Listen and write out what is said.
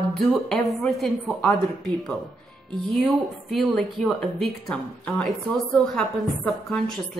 Do everything for other people. You feel like you're a victim. It also happens subconsciously.